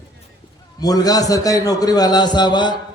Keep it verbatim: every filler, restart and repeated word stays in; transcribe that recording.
मुलगा सरकारी नोकरीवाला असावा.